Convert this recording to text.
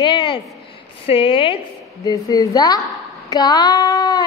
Yes. 6. This is a kite.